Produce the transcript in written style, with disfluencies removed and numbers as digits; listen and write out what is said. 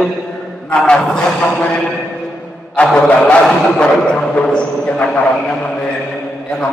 Να μαθαίνουμε από τα λάθη του παρελθόντος και να παραμένουμε ενωμένοι.